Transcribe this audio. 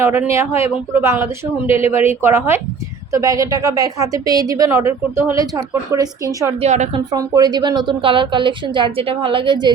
Order নেওয়া হয় এবং পুরো বাংলাদেশে হোম ডেলিভারি করা হয়। তো ব্যাগের টাকা ব্যাগ হাতে পেয়ে দিবেন। অর্ডার করতে হলে ঝটপট করে স্ক্রিনশট দিয়ে অর্ডার কনফার্ম করে দিবেন। নতুন কালার কালেকশন, যার যেটা ভালো লাগে, যে।